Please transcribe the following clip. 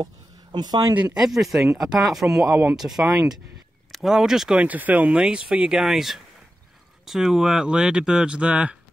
I'm finding everything apart from what I want to find. Well, I was just going to film these for you guys. Two ladybirds there.